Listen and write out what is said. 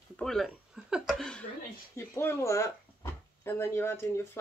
You boil it. Really? You boil all that, and then you add in your flour.